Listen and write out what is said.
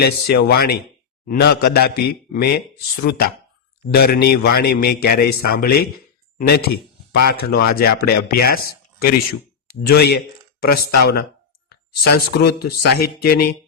વાણી ન કદાપી મેં શ્રુતા. દરની વાણી મેં ક્યારેય સાંભળી નથી. પાઠનો આજે આપણે અભ્યાસ કરીશું. જોઈએ પ્રસ્તાવના. સંસ્કૃત સાહિત્યની.